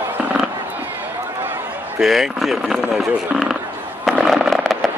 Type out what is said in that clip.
Pięknie, widzę na jeziorze.